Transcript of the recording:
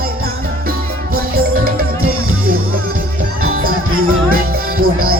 คนลือทุ่มอยู่ สามีผู้ใด